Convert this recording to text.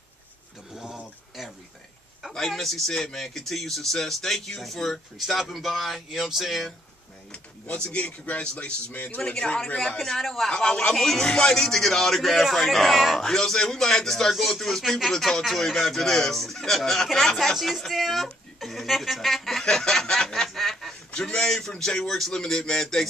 The blog, everything. Okay. Like Missy said, man, continue success. Thank you for stopping by. You know what I'm saying? Man, once again, congratulations, man. You want to get an autograph, Kanata, while we can? We might need to get an autograph right now. You know what I'm saying? We might have to start going through his people to talk to him after this. Can I touch you still? Yeah, you can touch me. Jermaine from J Works Limited, man. Thanks.